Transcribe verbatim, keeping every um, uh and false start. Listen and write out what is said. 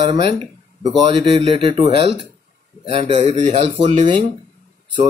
Environment, because it is related to health and it is healthful living. So.